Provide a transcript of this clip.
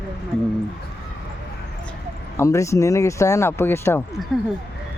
ಅಂಬರೀಷ್ ನಿನಗೆ ಇಷ್ಟ ಏನು ಅಪ್ಪಗೆ ಇಷ್ಟ?